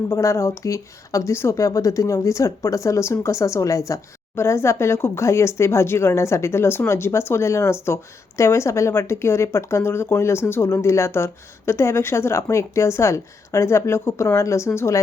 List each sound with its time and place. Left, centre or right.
0.1 s speech: left
4.4 s speech: left